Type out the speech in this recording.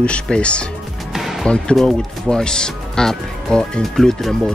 Space. Control with voice app or include remote.